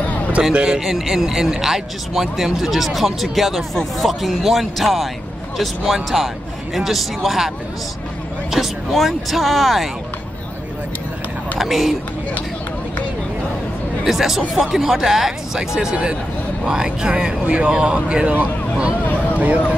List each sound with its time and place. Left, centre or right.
0.4 s speech: centre
11.5 s speech: centre
14.0 s speech: centre; by 18.3 s right
18.3 s speech: right
19.0 s a sound: left